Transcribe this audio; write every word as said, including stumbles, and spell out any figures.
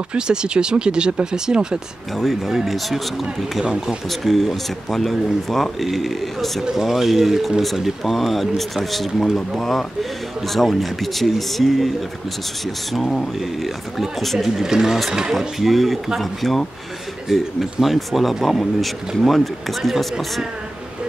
Plus sa situation qui est déjà pas facile en fait. Bah oui, bah oui, bien sûr, ça compliquera encore parce qu'on ne sait pas là où on va et on ne sait pas et comment ça dépend administrativement là-bas. Déjà, on est habitué ici avec les associations et avec les procédures de démarche, les papiers, tout va bien. Et maintenant, une fois là-bas, moi-même, je me demande qu'est-ce qui va se passer.